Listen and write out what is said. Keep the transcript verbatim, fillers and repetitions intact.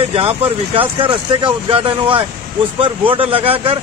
जहां पर विकास का रास्ते का उद्घाटन हुआ है, उस पर बोर्ड लगाकर।